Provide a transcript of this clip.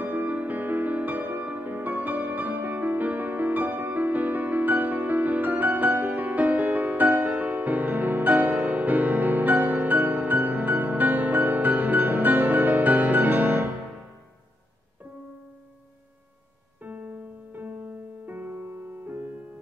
(no speech)